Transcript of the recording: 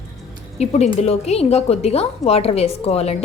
ఇప్పుడు ఇందులోకి ఇంకా కొద్దిగా వాటర్ వేసుకోవాలండి.